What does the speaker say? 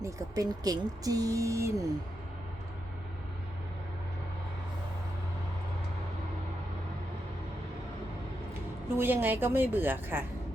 นี่ก็เป็นเก๋งจีน ดูยังไงก็ไม่เบื่อค่ะ